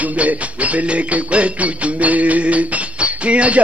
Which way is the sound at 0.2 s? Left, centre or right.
Right.